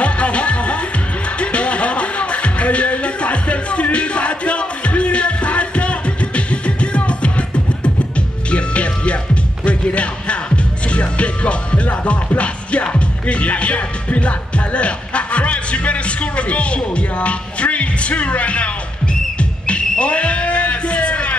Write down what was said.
هيا إلا تعدى مسكين، تعدى إلا تعدى. Yep. Break it down, huh? Super Bacon, là dans la place, yeah. Il depuis là tout à l'heure. France, you better score a goal. C'est chaud, yeah. 3-2 right now. Ok.